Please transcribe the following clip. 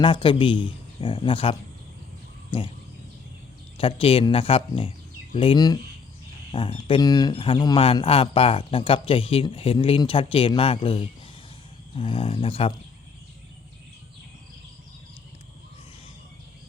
นาคกระบี่นะครับ เนี่ย ชัดเจนนะครับเนี่ยลิ้น เป็นหนุมานอ้าปากนะครับ จะเห็นลิ้นชัดเจนมากเลย นะครับ